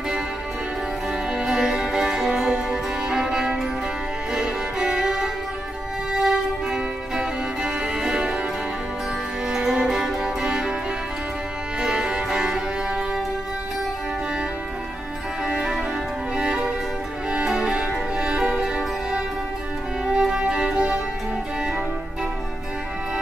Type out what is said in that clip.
(no speech)